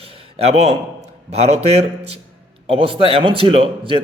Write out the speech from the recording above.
এবং ভারতের অবস্থা এমন ছিল যে।